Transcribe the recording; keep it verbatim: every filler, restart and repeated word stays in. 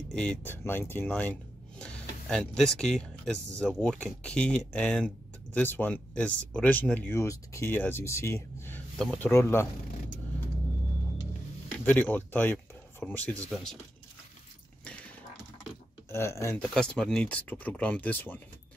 Eight ninety-nine, and this key is the working key, and this one is original used key. As you see, the Motorola, very old type for Mercedes-Benz, uh, and the customer needs to program this one.